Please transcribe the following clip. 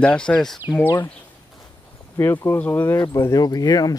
That says more vehicles over there, but they're over here. I'm